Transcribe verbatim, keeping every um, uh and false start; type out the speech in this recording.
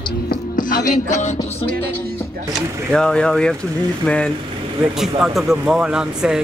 I've been going through some things. Yo, yo, we have to leave, man. We're kicked out of the mall, I'm saying.